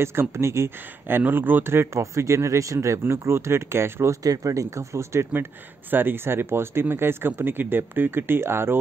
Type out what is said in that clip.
इस कंपनी की annual growth rate, profit generation, revenue growth rate, cash flow statement, income flow statement सारी की सारी positive में। इस कंपनी की डेप्ट to equity,